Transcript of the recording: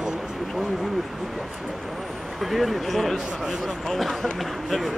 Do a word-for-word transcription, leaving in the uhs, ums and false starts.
Jesam, jesam, pa on spominje tebe.